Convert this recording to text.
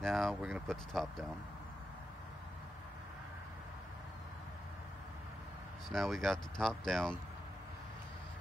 Now we're going to put the top down. So now we got the top down.